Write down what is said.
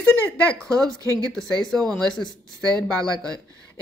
Isn't it that clubs can't get the say so unless it's said by like a